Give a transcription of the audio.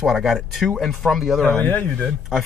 What? I got it to and from the other end. Yeah, you did. I